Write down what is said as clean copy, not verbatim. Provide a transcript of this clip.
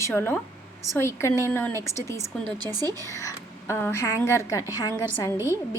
మీషోలో. సో ఇక్కడ నేను నెక్స్ట్ తీసుకుంది వచ్చేసి హ్యాంగర్స్ అండి.